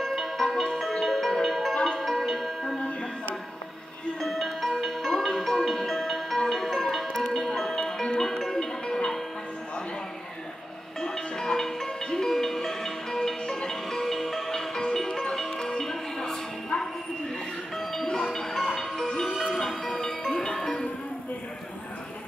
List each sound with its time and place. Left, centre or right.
0.0 s music: centre
4.2 s music: centre
11.0 s music: centre
15.5 s music: left
15.8 s music: centre